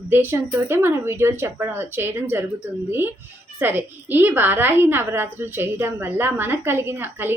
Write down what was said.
ఉద్దేశంతో మన వీడియోలు చేయడం జరుగుతుంది. సరే, ఈ వారాహి నవరాత్రులు చేయడం వల్ల మనకు కలిగిన.